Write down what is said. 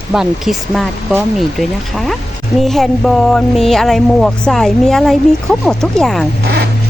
วันคริสต์มาสก็มีด้วยนะคะ มีแฮนด์บอล มีอะไรหมวกใส่ มีอะไรมีครบหมดทุกอย่าง